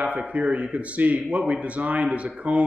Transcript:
Graphic here, you can see what we designed is a cone.